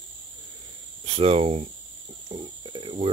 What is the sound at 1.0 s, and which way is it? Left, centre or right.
Speech, right.